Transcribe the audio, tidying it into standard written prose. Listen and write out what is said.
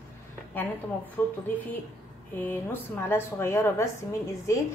يعني انت المفروض تضيفي نص معلقه صغيرة بس من الزيت.